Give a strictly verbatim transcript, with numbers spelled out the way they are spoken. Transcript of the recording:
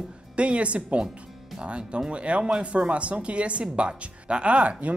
Tem esse ponto. Tá? Então é uma informação que esse bate. Tá? Ah, e um